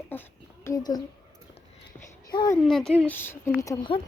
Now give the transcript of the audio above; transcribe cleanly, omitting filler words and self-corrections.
Піду. Я не дивлюсь, що вони там роблять.